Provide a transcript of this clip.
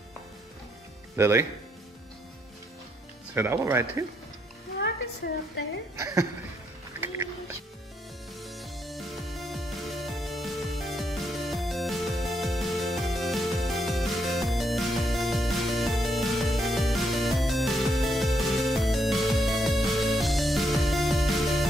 Lily? Said I will ride too. Well, I can sit up there.